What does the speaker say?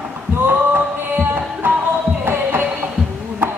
No ke ana o Pele i Puna.